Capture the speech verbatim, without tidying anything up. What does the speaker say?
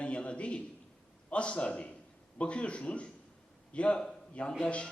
Yana değil. Asla değil. Bakıyorsunuz ya yandaş.